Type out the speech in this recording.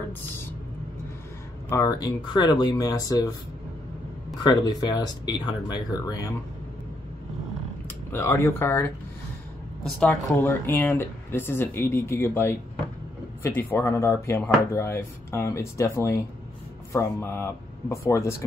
Our incredibly massive, incredibly fast 800 megahertz RAM. The audio card, the stock cooler, and this is an 80 gigabyte 5400 RPM hard drive. It's definitely from before this.